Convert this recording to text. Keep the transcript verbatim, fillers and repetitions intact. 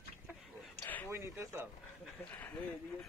কই নিতে চাও? ওই এদিকে।